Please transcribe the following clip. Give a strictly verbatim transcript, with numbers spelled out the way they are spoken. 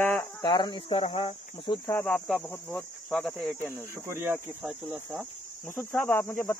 कारण इसका रहा। मसूद साहब, आपका बहुत बहुत स्वागत है एटीएन न्यूज़। शुक्रिया किफायतुल्लाह साहब। मसूद साहब, आप मुझे बता।